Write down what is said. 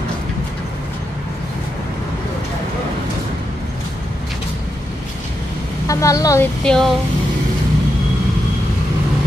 Thaj mas loj tiag tiag.